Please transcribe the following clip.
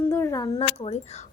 সুন্দর রান্না করে।